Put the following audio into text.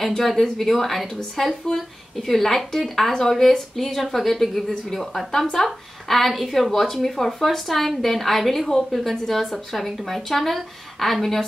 Enjoyed this video and it was helpful. If you liked it, as always, please don't forget to give this video a thumbs up. And if you're watching me for first time, then I really hope you'll consider subscribing to my channel. And when you're